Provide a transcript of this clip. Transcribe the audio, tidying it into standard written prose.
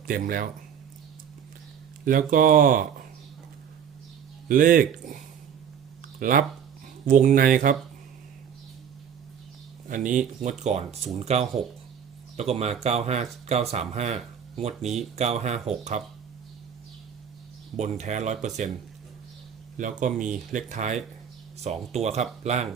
เต็มแล้ว แล้วก็ เลข ลับวงในครับ อันนี้งวดก่อน 096 แล้วก็มา 95 935 งวดนี้ 956 ครับ บนแท้ 100%แล้วก็มีเลขท้าย 2 ตัวครับ ล่าง